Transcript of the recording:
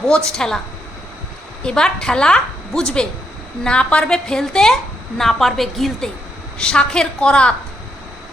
বোঝ ঠেলা। এবার ঠেলা বুঝবে, না পারবে ফেলতে, না পারবে গিলতে। শাখের করাত।